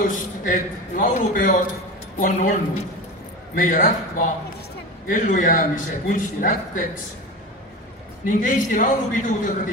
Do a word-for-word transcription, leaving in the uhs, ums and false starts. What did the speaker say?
Et laulupeod on olnud meie rahva ellujäämise kunstilätteks ning Eesti laulupidude.